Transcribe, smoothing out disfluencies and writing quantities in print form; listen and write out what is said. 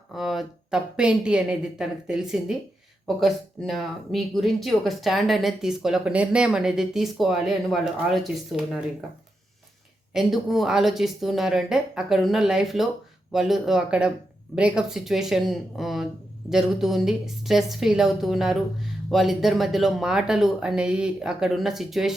తప్పేంటి అనేది తనకు తెలిసింది. మీ గురించి ఒక స్టాండ్ అనేది తీసుకోవాలి, ఒక నిర్ణయం అనేది తీసుకోవాలి అని వాళ్ళు ఆలోచిస్తూ ఉన్నారు. ఇంకా ఎందుకు ఆలోచిస్తున్నారు అంటే అక్కడ ఉన్న లైఫ్లో వాళ్ళు అక్కడ బ్రేకప్ సిచ్యువేషన్ జరుగుతూ ఉంది, స్ట్రెస్ ఫీల్ అవుతూ ఉన్నారు. వాళ్ళిద్దరి మధ్యలో మాటలు అనేవి అక్కడ ఉన్న సిచ్యువేషన్.